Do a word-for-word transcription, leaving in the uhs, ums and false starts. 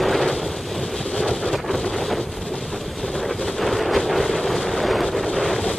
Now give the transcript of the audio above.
(no speech)